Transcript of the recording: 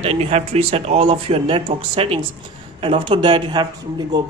And you have to reset all of your network settings, and after that you have to simply go